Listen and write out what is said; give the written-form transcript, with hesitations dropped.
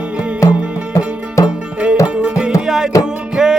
এই দুনিয়ায় দুঃখে।